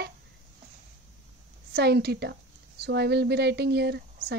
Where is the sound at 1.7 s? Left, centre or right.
Right.